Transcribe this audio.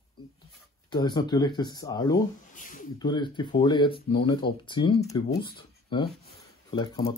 Da ist natürlich, das ist Alu. Ich tue die Folie jetzt noch nicht abziehen, bewusst. Ne? Vielleicht kann man